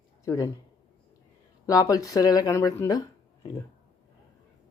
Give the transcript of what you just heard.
చూడండి లోపల చూసారు ఎలా కనబడుతుందో. ఇదిగో.